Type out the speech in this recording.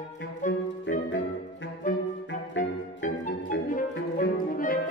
(no speech)